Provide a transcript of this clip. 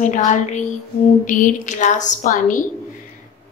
मैं डाल रही हूँ 1.5 गिलास पानी।